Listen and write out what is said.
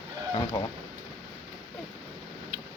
Nang tho.